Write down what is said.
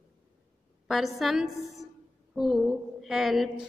Persons who help.